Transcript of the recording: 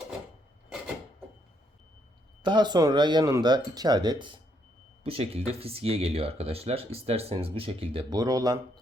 Daha sonra yanında 2 adet bu şekilde fiskiye geliyor arkadaşlar. İsterseniz bu şekilde boru olan,